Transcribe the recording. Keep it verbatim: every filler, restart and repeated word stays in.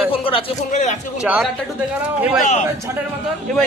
Phone কর, আজকে phone করে, আজকে ফোন। চার। একটু দেখা নাও। এ ভাই। ঝাটের মতন। এ ভাই।